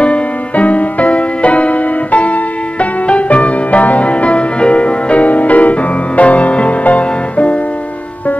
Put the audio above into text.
(no speech)